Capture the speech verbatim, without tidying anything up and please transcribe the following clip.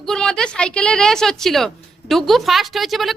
ডুগুর মধ্যে সাইকেলের রেস হচ্ছিল, ডুগু ফার্স্ট হয়েছে বলে।